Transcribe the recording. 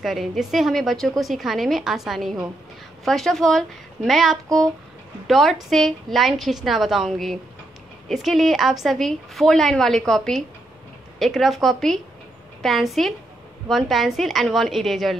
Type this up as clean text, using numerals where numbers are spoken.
करें, जिससे हमें बच्चों को सिखाने में आसानी हो। First of all मैं आपको डॉट से लाइन खींचना बताऊंगी। इसके लिए आप सभी 4 लाइन वाली कॉपी, एक rough copy, pencil, 1 pencil and 1 eraser।